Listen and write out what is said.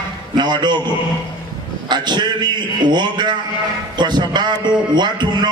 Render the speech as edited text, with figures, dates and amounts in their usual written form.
Na wadogo, acheni uoga, kwa sababu watu mnao.